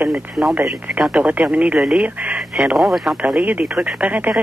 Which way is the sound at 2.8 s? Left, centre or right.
Centre.